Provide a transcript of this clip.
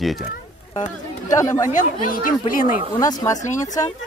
Детям. В данный момент мы едим блины. У нас масленица.